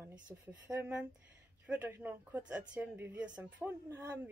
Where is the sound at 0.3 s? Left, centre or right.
Centre.